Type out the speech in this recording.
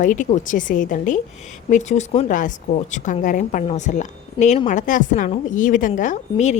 బయటికి వచ్చేసేదండి. మీరు చూసుకొని రాసుకోవచ్చు, కంగారేం పడనవసరంలా. నేను మడతేస్తున్నాను ఈ విధంగా. మీరు.